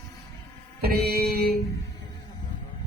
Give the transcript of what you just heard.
3.